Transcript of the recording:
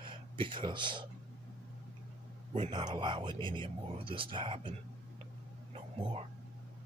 Because we're not allowing any more of this to happen. No more.